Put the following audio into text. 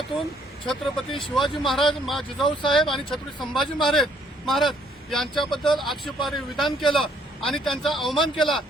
छत्रपती शिवाजी महाराज, मा जिजाऊ साहेब आणि छत्रपती संभाजी महाराज यांच्याबद्दल आक्षेपार्ह विधान केलं आणि त्यांचा अवमान केला.